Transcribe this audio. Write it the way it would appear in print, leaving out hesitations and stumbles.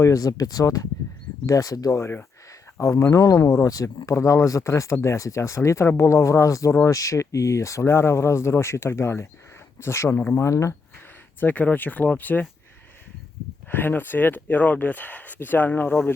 За 510 доларів. А в минулому році продали за 310, а селітра була в раз дорожче, і соляра в раз дорожче і так далі. Це що, нормально? Це, коротше, хлопці, геноцид і роблять, спеціально роблять.